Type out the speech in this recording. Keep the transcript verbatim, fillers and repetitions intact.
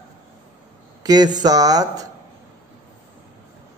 के साथ।